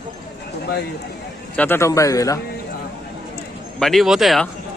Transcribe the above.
జత 95,000. బండి పోతాయా?